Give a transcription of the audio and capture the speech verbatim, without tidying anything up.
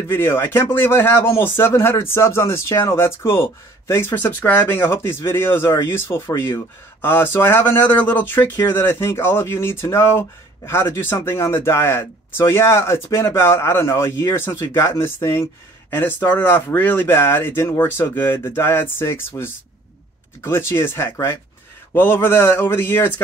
Video. I can't believe I have almost seven hundred subs on this channel. That's cool. Thanks for subscribing. I hope these videos are useful for you. Uh, so I have another little trick here that I think all of you need to know how to do something on the Dyad. So yeah, it's been about, I don't know, a year since we've gotten this thing, and it started off really bad. It didn't work so good. The Dyad six was glitchy as heck, right? Well, over the over the year, it's